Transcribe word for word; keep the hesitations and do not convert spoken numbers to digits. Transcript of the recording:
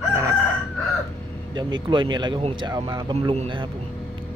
นะครับ เดี๋ยวมีกล้วยมีอะไรก็คงจะเอามาบำรุงนะครับผม